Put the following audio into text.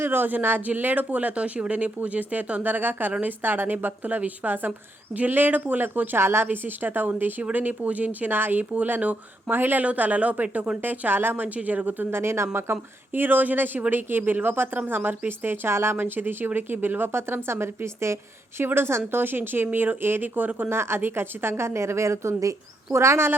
రోజున జిల్లేడు పూలతో శివుడిని పూజిస్తే తొందరగా కరుణిస్తాడని భక్తుల విశ్వాసం. జిల్లేడు పూలకు చాలా విశిష్టత ఉంది. శివుడిని పూజించిన ఈ పూలను మహిళలు తలలో పెట్టుకుంటే చాలా మంచి జరుగుతుందని నమ్మకం. ఈ రోజున శివుడికి బిల్వపత్రం సమర్పిస్తే చాలా మంచిది. శివుడికి బిల్వపత్రం సమర్పిస్తే శివుడు సంతోషించి మీరు ఏది కోరుకున్నా అది ఖచ్చితంగా నెరవేరుతుంది. పురాణాల.